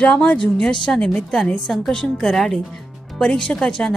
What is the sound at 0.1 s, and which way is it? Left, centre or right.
A woman's voice, centre.